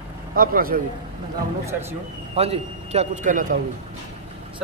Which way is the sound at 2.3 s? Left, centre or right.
Right.